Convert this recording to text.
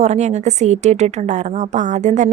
കുറഞ്ഞ് ഞങ്ങൾക്ക് സീറ്റ് കിട്ടിയിട്ടുണ്ടായിരുന്നു. അപ്പോൾ ആദ്യം തന്നെ.